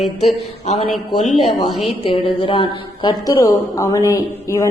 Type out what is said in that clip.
வைத்து அவனை கொல்ல வகை தேடுகிறான். கர்த்தரோ அவனை இவன்.